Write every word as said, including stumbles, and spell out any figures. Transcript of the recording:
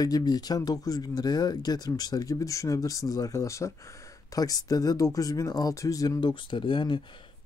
Gibiyken dokuz bin liraya getirmişler gibi düşünebilirsiniz arkadaşlar. Taksitte de dokuz bin altı yüz yirmi dokuz T L. Yani.